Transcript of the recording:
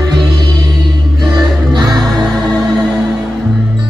Good night.